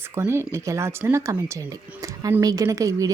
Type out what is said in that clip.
చేసుకొని మీకు ఎలా వచ్చిందో నాకు కమెంట్ చేయండి. అండ్ మీకు కనుక ఈ వీడియో